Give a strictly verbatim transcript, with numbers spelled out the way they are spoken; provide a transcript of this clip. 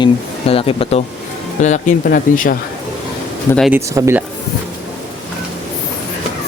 Lalaki pa to. Palalakihin pa natin siya. Punta tayo dito sa kabila.